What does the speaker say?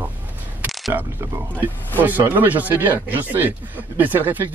Table d'abord. Au sol. Non mais je sais bien, je sais. Mais c'est le réflexe.